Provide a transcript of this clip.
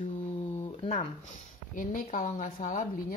Ini kalau nggak salah belinya.